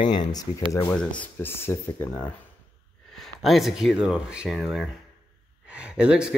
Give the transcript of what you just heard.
Fans because I wasn't specific enough. I think it's a cute little chandelier. It looks good.